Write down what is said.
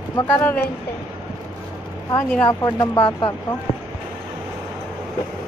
Magkano rin? Ah, hindi na afford ng bata to.